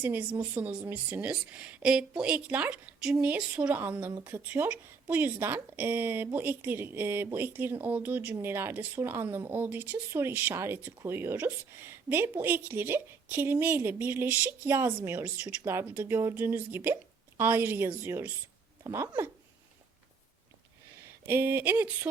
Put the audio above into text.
Siniz, musunuz, müsünüz? Evet, bu ekler cümleye soru anlamı katıyor. Bu yüzden bu eklerin olduğu cümlelerde soru anlamı olduğu için soru işareti koyuyoruz. Ve bu ekleri kelimeyle birleşik yazmıyoruz çocuklar. Burada gördüğünüz gibi ayrı yazıyoruz. Tamam mı? Evet.